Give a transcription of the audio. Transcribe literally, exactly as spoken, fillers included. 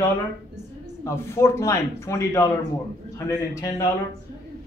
Dollar. Uh, fourth line, twenty dollar more, hundred and ten dollar.